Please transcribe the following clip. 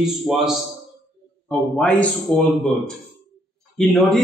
Was a wise old bird. He noticed.